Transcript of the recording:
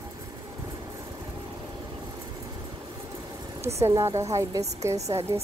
This is another hibiscus. This